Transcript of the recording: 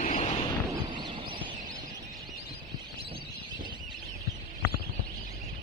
(no speech)